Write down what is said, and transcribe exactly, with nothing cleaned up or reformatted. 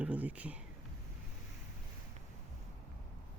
Великий.